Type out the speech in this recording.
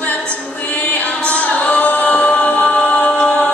Swept away our soul.